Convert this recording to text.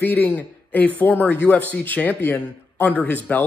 Defeating a former UFC champion under his belt.